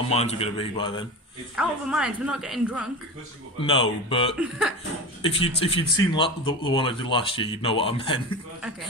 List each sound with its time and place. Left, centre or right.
0.1 s a man's voice: centre
1.6 s a woman's voice: centre
3.6 s a man's voice: centre
4.4 s a woman's voice: centre
5.2 s a man's voice: centre